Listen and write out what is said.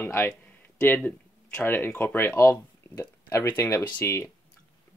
I did try to incorporate everything that we see.